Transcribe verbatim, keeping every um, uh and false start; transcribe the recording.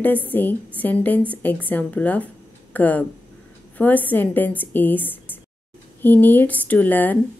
Let us see sentence example of curb. First sentence is, he needs to learn.